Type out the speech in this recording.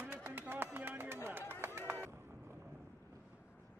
Donuts and coffee on your left.